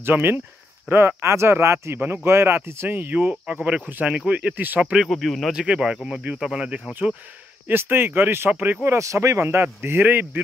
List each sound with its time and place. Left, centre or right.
0.0 s speech: right
0.9 s speech: right
4.9 s speech: centre
5.5 s speech: centre
7.6 s speech: right
8.8 s speech: right
9.8 s speech: right